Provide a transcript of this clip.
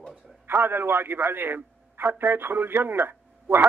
هذا الواجب عليهم حتى يدخلوا الجنة.